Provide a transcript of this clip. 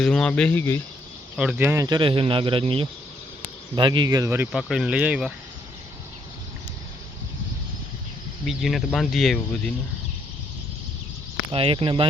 હું આ બેસી ગઈ, અડધી અહીંયા ચરે છે નાગરાજની. જો ભાગી ગયા, વળી પકડીને લઈ આવ્યા. બીજીને તો બાંધી આવ્યો બધીને. આ એકને.